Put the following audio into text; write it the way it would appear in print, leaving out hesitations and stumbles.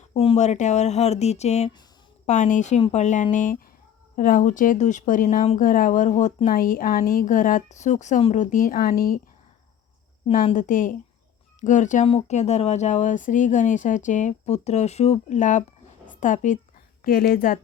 उंबरठ्यावर हळदीचे पाणी शिंपडल्याने राहूचे दुष्परिणाम घरावर होत नाही आणि घरात सुख समृद्धी आणि नांदते. घरच्या मुख्य दरवाजावर श्री गणेशाचे पुत्र शुभ लाभ स्थापित केले जाते.